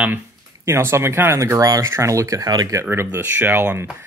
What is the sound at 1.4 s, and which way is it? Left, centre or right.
Speech, right.